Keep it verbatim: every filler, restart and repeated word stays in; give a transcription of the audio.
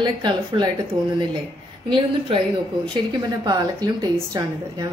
നല്ല കളർഫുൾ ആയിട്ട് തോന്നുന്നില്ലേ? നിങ്ങളിതൊന്ന് ട്രൈ നോക്കൂ. ശരിക്കും പറഞ്ഞാൽ പാലക്കിലും ടേസ്റ്റാണിത്. ഞാൻ.